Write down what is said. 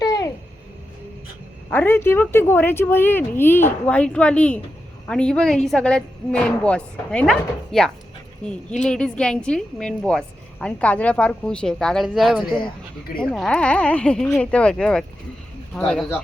अरे ती बघ, ती गोऱ्याची बहीण, ही व्हाईटवाली. आणि ही बघ, ही सगळ्यात मेन बॉस आहे ना या, ही ही लेडीज गँगची मेन बॉस. आणि काजळा फार खुश आहे. काजळा म्हणते इकडे. है ना, इथं बघ, हे बघ. हा बघा.